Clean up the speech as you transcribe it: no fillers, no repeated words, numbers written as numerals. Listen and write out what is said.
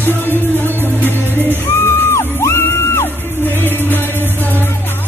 Show you love community. Waiting by your side.